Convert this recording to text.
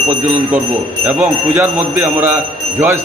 প্রজ্বলন করব এবং পূজার মধ্যে আমরা জয়।